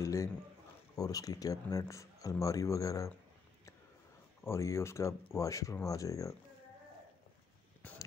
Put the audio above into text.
Ceiling और उसकी cabinet, अलमारी वगैरह, और ये उसका वॉशरूम आ जाएगा।